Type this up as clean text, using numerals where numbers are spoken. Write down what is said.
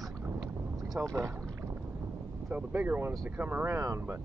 To tell the bigger ones to come around, but